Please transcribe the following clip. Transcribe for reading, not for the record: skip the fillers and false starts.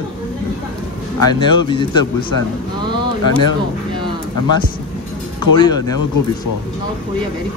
I never visited Busan. Oh, you must go. Yeah. I must. Korea, never go before. Now Korea very.